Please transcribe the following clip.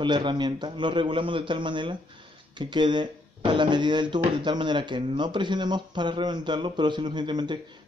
La herramienta. Lo regulamos de tal manera que quede a la medida del tubo, de tal manera que no presionemos para reventarlo, pero sí lo suficientemente.